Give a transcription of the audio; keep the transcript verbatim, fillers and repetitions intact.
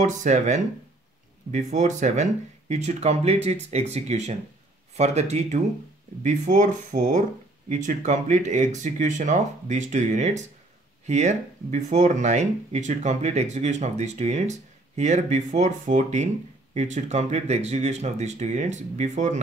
Seven, before seven, it should complete its execution. For the T two, before four, it should complete execution of these two units. Here before nine, it should complete execution of these two units. Here before fourteen, it should complete the execution of these two units. Before